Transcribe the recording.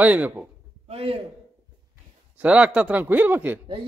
Aí, meu povo. Aí. Será que tá tranquilo, vaqueiro?